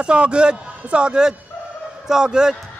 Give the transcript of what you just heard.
It's all good. It's all good. It's all good.